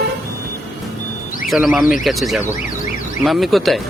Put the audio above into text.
চলো মাম্মির কাছে যাব। মাম্মি কোথায়?